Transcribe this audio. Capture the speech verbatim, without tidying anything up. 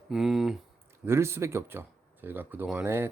음, 느릴 수밖에 없죠. 저희가 그동안에.